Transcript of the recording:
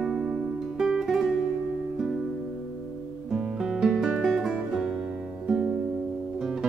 (no speech)